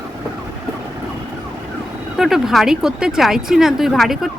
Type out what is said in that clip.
তো ওটা ভারী করতে চাইছি না, তুই ভারী।